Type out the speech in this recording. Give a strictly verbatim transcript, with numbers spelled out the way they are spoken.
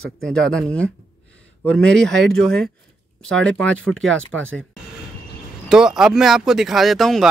सकते हैं, ज़्यादा नहीं है। और मेरी हाइट जो है साढ़े पाँच फुट के आसपास है। तो अब मैं आपको दिखा देता हूँ।